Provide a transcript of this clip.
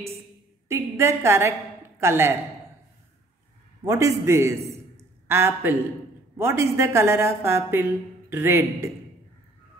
Tick the correct color. What is this? Apple. What is the color of apple? Red.